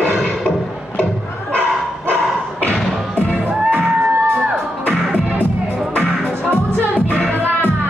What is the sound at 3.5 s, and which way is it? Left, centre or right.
Music, right.